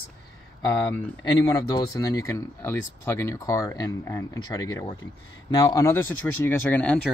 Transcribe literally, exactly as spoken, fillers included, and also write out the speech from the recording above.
Um, any one of those, and then you can at least plug in your car and, and, and try to get it working. Now, another situation you guys are gonna enter.